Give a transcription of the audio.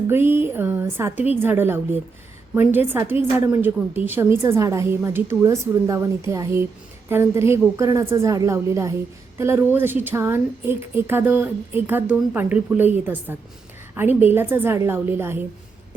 सगळी सात्विक झाडं लावली आहेत. म्हणजे सात्विक झाडं म्हणजे कोणती? शमीचं झाड आहे, माझी तुळस वृंदावन इथे आहे, त्यानंतर हे गोकर्णाचं झाड लावलेलं आहे, त्याला रोज अशी छान एखाद दोन पांढरी फुलं येत असतात. आणि बेलाचं झाड लावलेलं आहे.